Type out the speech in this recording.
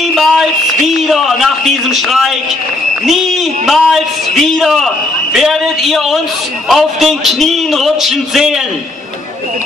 Niemals wieder nach diesem Streik, niemals wieder werdet ihr uns auf den Knien rutschen sehen.